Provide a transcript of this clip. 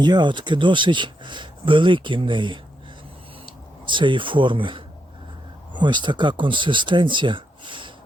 Ягодки досить великі в неї цієї форми. Ось така консистенція.